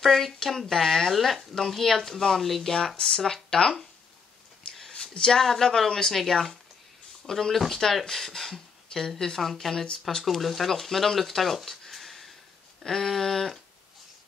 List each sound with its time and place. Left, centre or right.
0.0 s speech: centre
4.9 s a sound: left
5.4 s speech: centre
6.1 s speech: centre
7.5 s speech: centre
11.9 s a sound: centre
12.8 s speech: centre